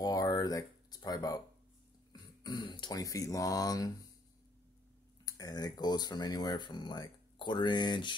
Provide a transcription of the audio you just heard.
That's probably about 20 feet long, and it goes from anywhere from like quarter inch.